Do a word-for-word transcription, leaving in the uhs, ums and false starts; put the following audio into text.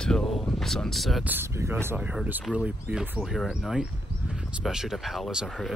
Till sunset, because I heard it's really beautiful here at night, especially the palace. I heard.